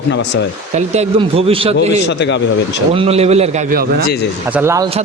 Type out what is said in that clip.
না বাচ্চা ভাই। তাহলে তো একদম ভবিষ্যতে ভবিষ্যতে গাভী হবে ইনশাআল্লাহ। অন্য লেভেলের গাভী হবে না? জি। আচ্ছা, লাল।